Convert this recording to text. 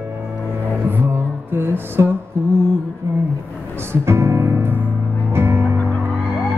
Volta só por um segundo.